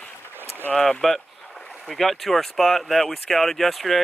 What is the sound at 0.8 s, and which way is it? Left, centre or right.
Boat, centre.